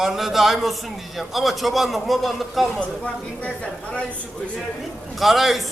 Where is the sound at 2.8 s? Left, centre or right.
Centre.